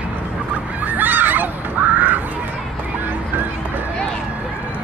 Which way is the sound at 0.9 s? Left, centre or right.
Right.